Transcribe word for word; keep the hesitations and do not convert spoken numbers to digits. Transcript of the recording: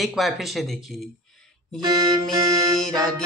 एक बार फिर से देखिए, ये मेरा।